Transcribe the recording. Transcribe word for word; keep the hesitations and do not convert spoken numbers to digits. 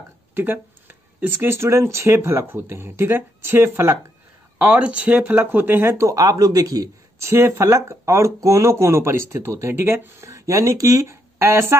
ठीक है। इसके स्टूडेंट छह फलक होते हैं, ठीक है, छह फलक, और छह फलक होते हैं तो आप लोग देखिए छह फलक और कोनों कोनों पर स्थित होते हैं, ठीक है। यानी कि ऐसा।